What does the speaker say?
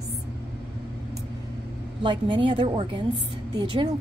Like many other organs, the adrenal